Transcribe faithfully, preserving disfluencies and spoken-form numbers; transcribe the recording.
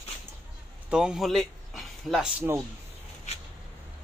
Itong huli, last node.